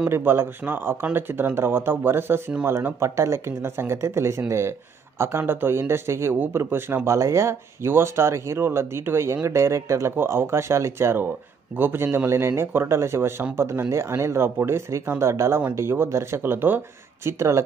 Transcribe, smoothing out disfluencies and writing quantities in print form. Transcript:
నందమూరి బాలకృష్ణ అఖండ చిత్రం తర్వాత వరుస సినిమాలను పట్టాలెక్కించిన సంగతి తెలిసిందే. అఖండతో ఇండస్ట్రీకి ఊపిరి పోసిన బాలయ్య యువ స్టార్ హీరోల ధీటుగా యంగ్ డైరెక్టర్లకు అవకాశాలిచ్చారు. గోపిచంద్ మలినేని, కొరటాల శివ, సంపత్ నంది, అనిల్ రావిపూడి, శ్రీకాంత్ అడ్డాల వంటి యువ దర్శకులతో చిత్రాలకు.